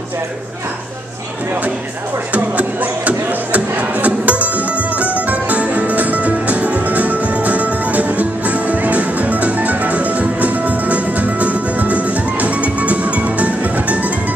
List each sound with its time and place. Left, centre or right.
2.3 s music: right